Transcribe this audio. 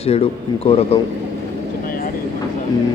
ఇంకో రకం.